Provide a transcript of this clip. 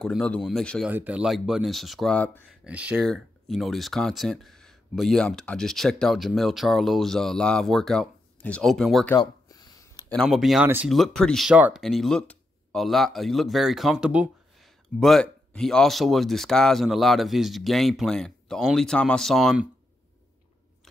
With another one. Make sure y'all hit that like button and subscribe and share, you know, this content. But yeah, I just checked out Jermell Charlo's live workout, his open workout. And I'm going to be honest, he looked pretty sharp and he looked very comfortable, but he also was disguising a lot of his game plan. The only time I saw him